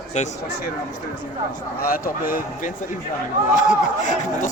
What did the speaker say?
To jest Ale to by więcej ich bramek było. Bo to